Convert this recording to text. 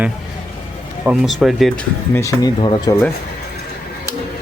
Almost প্রায় dead মেশিনই ধরা চলে।